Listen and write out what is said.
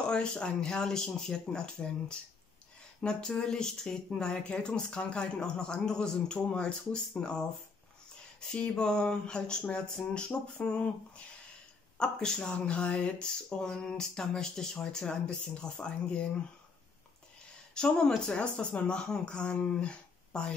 Euch einen herrlichen vierten Advent. Natürlich treten bei Erkältungskrankheiten auch noch andere Symptome als Husten auf. Fieber, Halsschmerzen, Schnupfen, Abgeschlagenheit und da möchte ich heute ein bisschen drauf eingehen. Schauen wir mal zuerst, was man machen kann bei